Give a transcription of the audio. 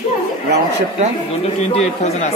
Round শেপটা? 28,000।